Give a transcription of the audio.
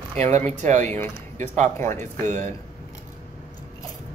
And let me tell you, this popcorn is good.